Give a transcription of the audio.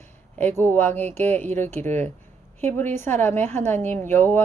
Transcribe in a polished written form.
애굽 왕에게 이르기를 히브리 사람의 하나님.